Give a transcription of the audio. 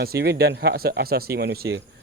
Sivil dan hak asasi manusia.